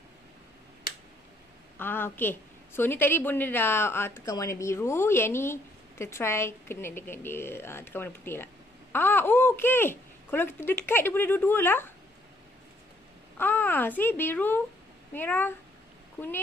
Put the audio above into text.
Ah, okay. So ni tadi Bonda dah tekan warna biru. Yang ni kita try kena dengan dia tekan warna putih lah. Ah, oh, okay. Kalau kita dekat dia boleh dua-dua lah. Ah, see, biru, merah, kuning.